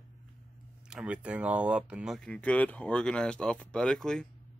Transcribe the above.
Everything all up and looking good, organized alphabetically.